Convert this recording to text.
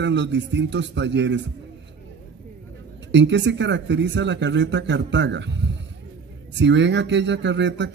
Los distintos talleres. ¿En qué se caracteriza la carreta Cartaga? Si ven aquella carreta